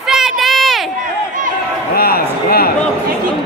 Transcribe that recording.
Fede! Bravo, bravo.